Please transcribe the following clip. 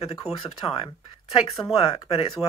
the course of time. Takes some work, but it's well